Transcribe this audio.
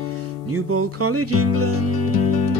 Newbold College, England.